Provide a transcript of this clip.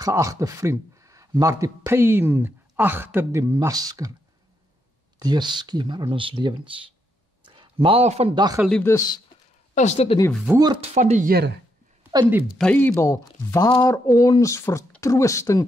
Geagte vriend, maar die pyn agter die masker deurskemer in ons lewens. Maar vandag, geliefdes, is dit in die woord van die Here, in die Bybel, waar ons vertroosting.